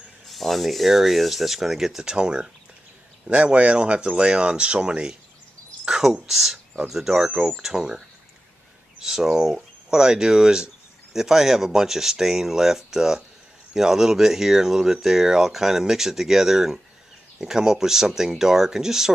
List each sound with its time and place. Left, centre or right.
0.3 s speech: centre
7.2 s speech: right
7.5 s speech: centre
9.0 s speech: centre